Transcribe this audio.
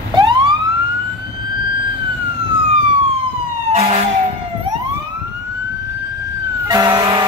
(no speech)